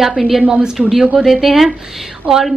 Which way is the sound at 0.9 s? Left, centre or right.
Centre.